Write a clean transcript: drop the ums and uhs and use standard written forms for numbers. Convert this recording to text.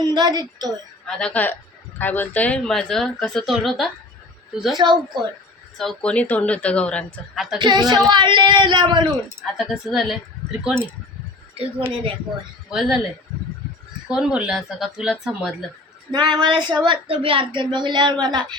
सुंदर दिसतोय. आता काय काय बोलतोय? माझं कसं तोंड होतं तुझं? चौकोन. चौकोनी तोंड होतं गौरांचं. आता कसं केस झालं? वाढलेले ना म्हणून. आता कसं झालंय? त्रिकोणी? त्रिकोणी नाही, गोल. गोल झालंय. कोण बोललं असं का तुलाच समजलं? नाही, मला समजतं. मी अर्ध बघल्यावर मला.